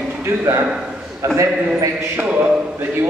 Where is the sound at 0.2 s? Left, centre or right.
Right.